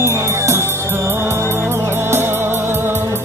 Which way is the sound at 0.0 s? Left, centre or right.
Right.